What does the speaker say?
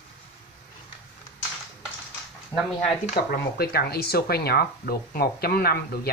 52 tiếp tục là một cây cần ISO khoan nhỏ, độ 1.5, độ dài.